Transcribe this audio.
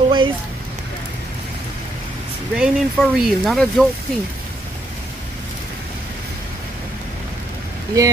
Always. It's raining for real, not a joke thing. Yeah.